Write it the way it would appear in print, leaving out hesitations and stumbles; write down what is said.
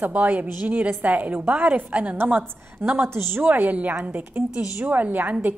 صبايا بيجيني رسائل وبعرف أنا نمط الجوع يلي عندك، انت الجوع اللي عندك.